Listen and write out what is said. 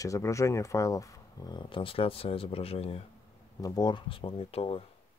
Изображение файлов, трансляция изображения, набор с магнитолы.